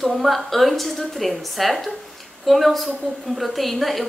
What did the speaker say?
Toma antes do treino, certo? Como é um suco com proteína, eu